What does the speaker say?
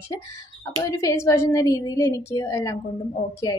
അപ്പോൾ ഒരു face wash എന്ന രീതിയിൽ എനിക്ക് എല്ലാം കൊണ്ടും ഓക്കെ.